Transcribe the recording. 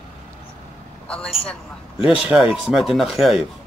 الله يسلمك. ليش خايف؟ سمعت انك خايف.